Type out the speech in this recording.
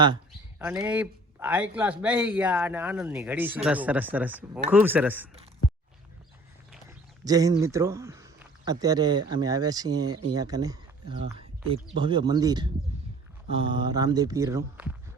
અને એ high class બેસી ગયા અને આનંદની ઘડી છે. સરસ સરસ સરસ, ખૂબ સરસ. જય હિન્દ મિત્રો. અત્યારે અમે આવ્યા છીએ અહીંયા કને એક ભવ્ય મંદિર રામદેવ પીરનું.